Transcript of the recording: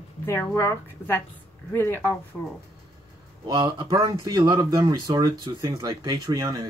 Their work, that's really awful. Well, apparently a lot of them resorted to things like Patreon and